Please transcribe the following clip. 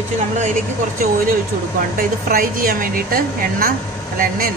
നമ്മൾ അതിലേക്ക് കുറച്ച് ഓയിൽ ഒഴിച്ച് കൊടുക്കുകയാണ് കേട്ടോ. ഇത് ഫ്രൈ ചെയ്യാൻ വേണ്ടിയിട്ട് എണ്ണ അല്ല എണ്ണയല്ല.